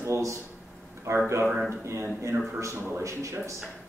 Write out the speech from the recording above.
Principles are governed in interpersonal relationships.